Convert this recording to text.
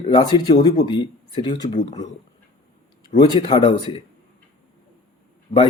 রাশির যে অধিপতি সেটি হচ্ছে বুধ গ্রহ, রয়েছে থার্ড হাউসে।